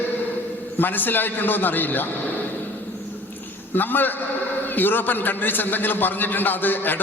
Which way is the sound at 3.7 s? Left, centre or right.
Left.